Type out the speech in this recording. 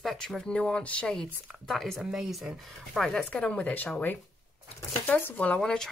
Spectrum of nuanced shades. That is amazing. Right, let's get on with it, shall we? So first of all, I want to try